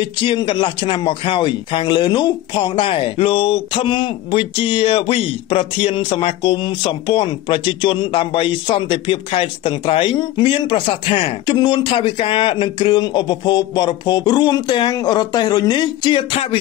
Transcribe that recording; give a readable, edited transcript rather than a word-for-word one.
ជាងកន្លះឆ្នាំមកហើយខាងលើនោះផងដែរ។ លោកធឹមវិជាវី ប្រធានសមាគមសម្ព័ន្ធប្រជាជនដើម្បីសន្តិភាពខេត្តស្ទឹងត្រែង មានប្រសាសន៍ថា ចំនួនថវិកានិងគ្រឿងឧបភោគបរិភោគរួមទាំងរទេះរុញនេះជាថវិ